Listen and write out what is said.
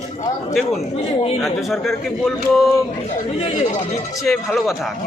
দেখুন, রাজ্য সরকারকে বলবো, দিচ্ছে ভালো কথা।